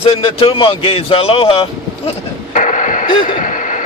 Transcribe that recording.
And the two monkeys, aloha.